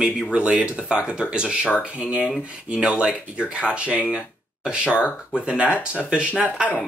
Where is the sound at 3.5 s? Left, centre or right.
Right.